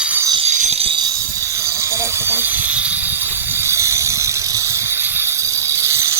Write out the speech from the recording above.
કરે છે કામ.